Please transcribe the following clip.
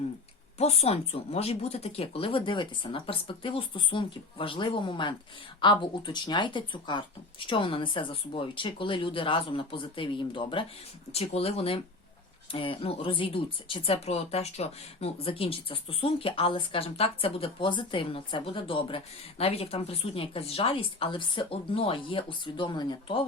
По сонцю може бути таке, коли ви дивитеся на перспективу стосунків, важливий момент, або уточняйте цю карту, що вона несе за собою, чи коли люди разом на позитиві їм добре, чи коли вони, ну, розійдуться, чи це про те, що, ну, закінчаться стосунки, але, скажімо так, це буде позитивно, це буде добре. Навіть як там присутня якась жалість, але все одно є усвідомлення того,